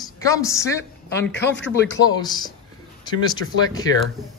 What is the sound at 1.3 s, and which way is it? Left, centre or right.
Speech, left.